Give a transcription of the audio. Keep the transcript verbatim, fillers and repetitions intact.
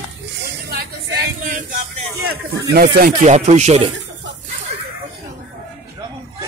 Would you like a sack lunch? No, thank you. I appreciate it.